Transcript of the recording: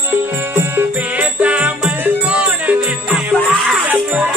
பேசாமல் போனதென்ன?